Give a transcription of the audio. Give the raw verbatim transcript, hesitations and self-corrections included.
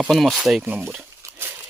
पण मस्त आहे, एक नंबर.